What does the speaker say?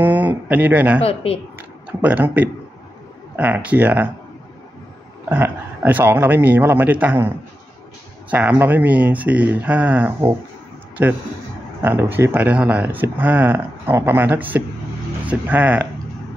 ไอ้นี่ด้วยนะ เปิดปิด ทั้งเปิดทั้งปิด เคลียร์ไอ้สองเราไม่มีเพราะเราไม่ได้ตั้งสามเราไม่มีสี่ห้าหกเจ็ดดูซิไปได้เท่าไหร่15ออกประมาณทัก10 15